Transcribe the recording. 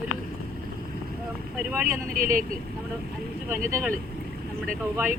ഒരു പരിപാടി എന്ന നിലയിലേക്ക് നമ്മുടെ 5 വനിതകൾ നമ്മുടെ കവ്വായി.